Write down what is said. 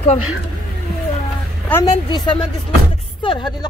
امانديس امانديس الله يعطيك الستر. هذه.